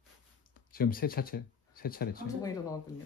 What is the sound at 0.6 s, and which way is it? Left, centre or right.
Speech, left.